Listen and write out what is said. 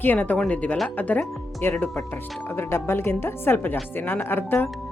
ಅಕ್ಕಿಯನ್ನು ತೊಗೊಂಡಿದ್ದೀವಲ್ಲ, ಅದರ 2 ಪಟ್ಟರಷ್ಟು, ಅದರ ಡಬ್ಬಲ್ಗಿಂತ ಸ್ವಲ್ಪ ಜಾಸ್ತಿ. ನಾನು ಅರ್ಧ.